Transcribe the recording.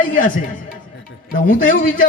ગયા છે. તો હું તો એવું વિચાર.